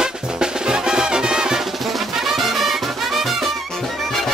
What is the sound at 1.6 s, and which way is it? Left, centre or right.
Music, centre.